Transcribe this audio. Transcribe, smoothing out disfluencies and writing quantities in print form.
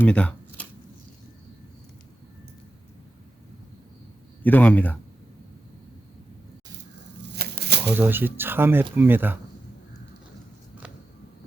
이동합니다. 버섯이 참 예쁩니다.